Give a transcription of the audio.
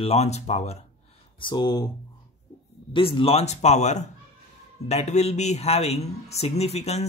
Launch power. So this launch power, that will be having significance.